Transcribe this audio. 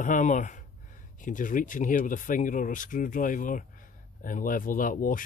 Hammer. You can just reach in here with a finger or a screwdriver and level that washer.